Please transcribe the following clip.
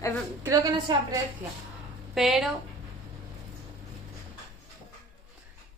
Creo que no se aprecia, pero...